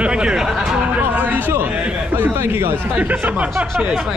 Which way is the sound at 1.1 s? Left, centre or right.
Right.